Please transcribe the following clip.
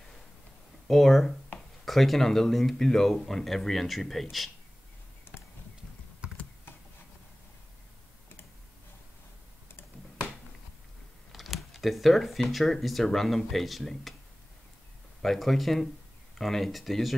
Or clicking on the link below on every entry page. The third feature is the random page link. By clicking on it, the user